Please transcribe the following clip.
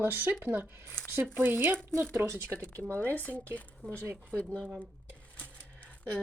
Шипна, шипи є, ну трошечки такі малесенькі, може, як видно вам.